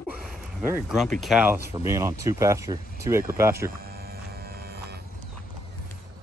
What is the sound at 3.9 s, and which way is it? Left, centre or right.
Music, right.